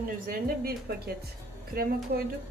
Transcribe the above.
Üzerine bir paket krema koyduk.